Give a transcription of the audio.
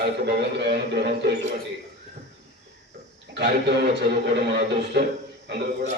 యొక్క భగవంతుడి అనుగ్రహంతో ఇటువంటి కార్యక్రమంలో చదువుకోవడం మన అదృష్టం. అందరూ కూడా.